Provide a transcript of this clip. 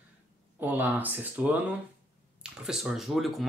Olá, sexto ano, professor Júlio com